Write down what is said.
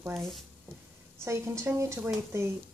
Wave. So you continue to weave the